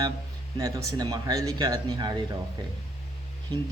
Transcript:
Na itong sina Maharlika at ni Harry Roque. Hindi.